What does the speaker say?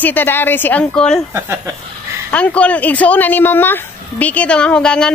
Sita dari si Uncle. Uncle, igsuon na ni Mama. Biki to nga hugangan.